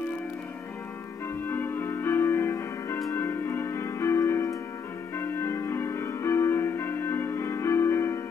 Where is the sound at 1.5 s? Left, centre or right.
Left.